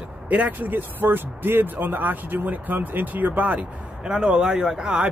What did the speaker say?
It actually gets first dibs on the oxygen when it comes into your body. And I know a lot of you are like, I